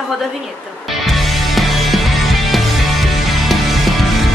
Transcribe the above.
Roda a vinheta.